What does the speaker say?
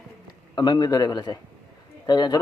মেমকে ধরে ফেলেছে। তাই।